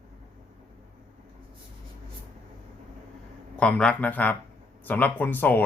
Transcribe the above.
ความรักนะครับสำหรับคนโส